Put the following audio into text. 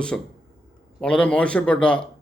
വളരെ മോശപ്പെട്ട.